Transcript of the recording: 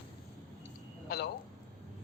Hello.